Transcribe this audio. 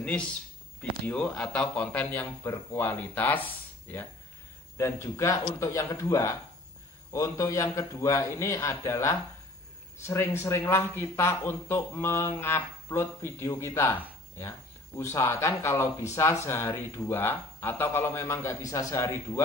Jenis video atau konten yang berkualitas ya. Dan juga untuk yang kedua ini adalah sering-seringlah kita untuk mengupload video kita ya. Usahakan kalau bisa sehari dua, atau kalau memang nggak bisa sehari dua,